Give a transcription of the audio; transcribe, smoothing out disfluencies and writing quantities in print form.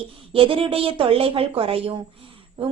எதிருடைய தொல்லைகள் குறையும்.